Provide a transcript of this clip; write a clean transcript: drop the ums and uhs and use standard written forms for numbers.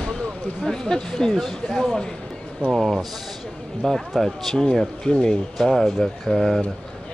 Aí fica difícil. Nossa, batatinha apimentada, cara.